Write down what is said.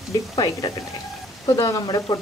ഡിപ്പായി കിടക്കട്ടെ. അപ്പോൾ ഇതാ നമ്മുടെ